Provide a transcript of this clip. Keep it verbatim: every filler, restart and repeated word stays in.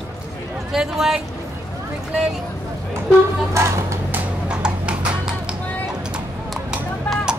Clear the way, quickly. Stand back. Stand out the way. Stand back.